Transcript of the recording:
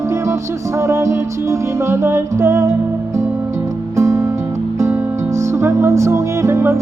아낌없이 사랑을 주기만 할 때 수백만 송이 백만.